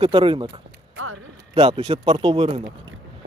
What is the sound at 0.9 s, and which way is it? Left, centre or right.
Speech, right.